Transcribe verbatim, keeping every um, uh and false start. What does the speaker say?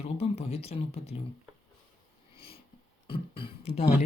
Робимо повітряну петлю. Далі.